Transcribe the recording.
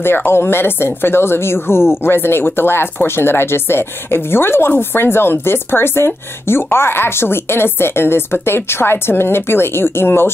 Their own medicine. For those of you who resonate with the last portion that I just said, if you're the one who friendzoned this person, you are actually innocent in this, but they've tried to manipulate you emotionally.